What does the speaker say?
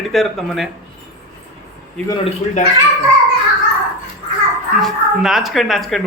ನಡೀತಾ ಇರುತ್ತೆ ನಮ್ಮನೆ. ಈಗ ನೋಡಿ, ಫುಲ್ ಡ್ಯಾನ್ಸ್ ನಾಚ್ಕೊಂಡು ನಾಚ್ಕೊಂಡು.